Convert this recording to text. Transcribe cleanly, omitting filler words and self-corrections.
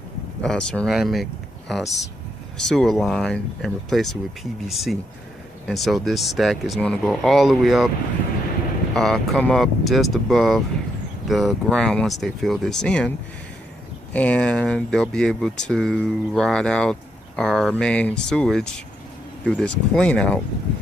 ceramic sewer line and replace it with PVC. And so this stack is going to go all the way up, come up just above the ground once they fill this in, and they'll be able to ride out our main sewage through this clean out.